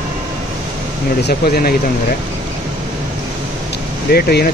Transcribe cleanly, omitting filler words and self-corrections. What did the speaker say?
ನೋಡಿ, ಸಪೋಸ್ ಏನಾಗಿತ್ತು ಅಂದರೆ ರೇಟು ಏನೋ.